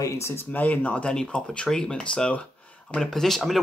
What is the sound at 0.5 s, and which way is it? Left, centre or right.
Speech, left.